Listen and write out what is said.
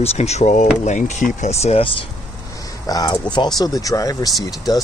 Cruise control, lane keep assist. With also the driver's seat, it does